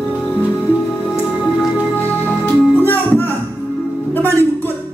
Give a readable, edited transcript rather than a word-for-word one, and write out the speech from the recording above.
U nga u pha, da man iwa kut.